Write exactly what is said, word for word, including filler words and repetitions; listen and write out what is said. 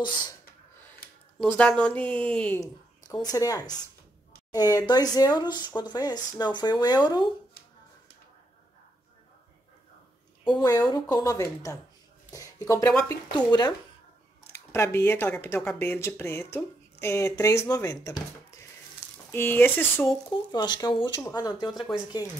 Nos Danone com cereais. É, dois euros, quanto foi esse? Não, foi um euro. Um euro com noventa. E comprei uma pintura pra Bia, que ela quer pintar o cabelo de preto. É três e noventa. E esse suco, eu acho que é o último. Ah, não, tem outra coisa aqui ainda.